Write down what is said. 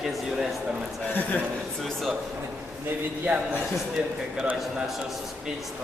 З юристами це Це все. Невід'ємна частинка, коротше, нашого суспільства.